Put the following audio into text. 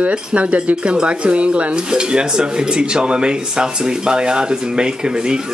Now that you came back to England. Yeah, so I can teach all my mates how to eat baleadas and make them and eat.